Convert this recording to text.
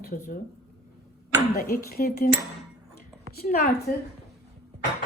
Tozu. Bunu da ekledim. Şimdi artık.